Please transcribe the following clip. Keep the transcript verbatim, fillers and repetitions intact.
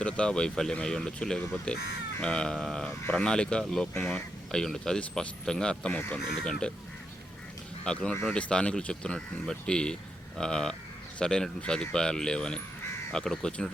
భద్రతా వైఫల్యం అయి ఉండొచ్చు, లేకపోతే ప్రణాళిక లోపం అయి ఉండొచ్చు. అది స్పష్టంగా అర్థమవుతుంది. ఎందుకంటే అక్కడ ఉన్నటువంటి స్థానికులు చెప్తున్నటువంటి బట్టి సరైనటువంటి సదుపాయాలు లేవని, అక్కడికి వచ్చినటువంటి.